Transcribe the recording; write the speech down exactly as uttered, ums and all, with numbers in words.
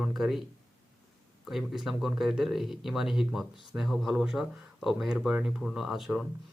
গ্রহণকারী ইসলাম গ্রহণকারীদের ইমানি হিকমত, স্নেহ, ভালোবাসা ও মেহেরবানিপূর্ণ আচরণ।